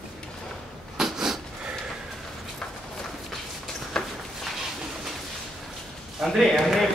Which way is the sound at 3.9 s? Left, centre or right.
Centre.